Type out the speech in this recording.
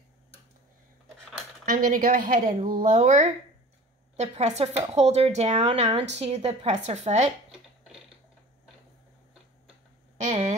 I'm going to go ahead and lower the presser foot holder down onto the presser foot. And